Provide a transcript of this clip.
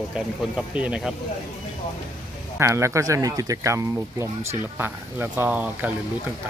กันคนก๊อปปี้นะครับ แล้วก็จะมีกิจกรรมอบรมศิลปะ แล้วก็การเรียนรู้ต่างๆ